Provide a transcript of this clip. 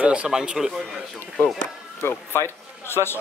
Der er så mange trylle. Wow. Wow. Fight. Slås.